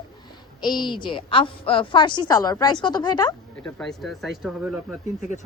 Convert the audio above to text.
এই যে ফার্সি সালোয়ার, প্রাইস কত ভাই এটা? এটা প্রাইসটা, সাইজটা হবে হলো আপনার 3 থেকে